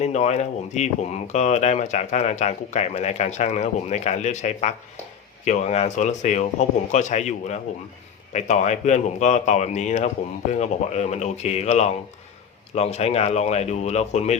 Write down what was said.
น้อยๆนะครับผมที่ผมก็ได้มาจากท่านอาจารย์กุ๊กไก่มารายการช่างนะครับผมในการเลือกใช้ปลั๊ก เกี่ยวกับงานโซลาร์เซลล์เพราะผมก็ใช้อยู่นะครับผมไปต่อให้เพื่อนผมก็ต่อแบบนี้นะครับผมเพื่อนก็บอกว่าเออมันโอเคก็ลองใช้งานลองอะไรดูแล้วคนไม่